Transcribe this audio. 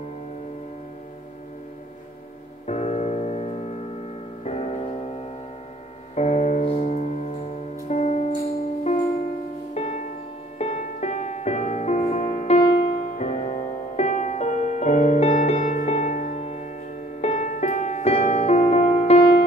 (no speech)